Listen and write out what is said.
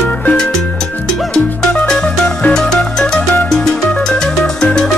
(no speech)